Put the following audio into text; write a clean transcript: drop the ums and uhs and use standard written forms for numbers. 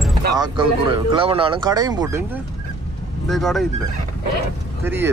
ஆக்கள் குறை. கிழவனாலும் கடையும் போட்டு இந்த கடை இல்லை தெரியல.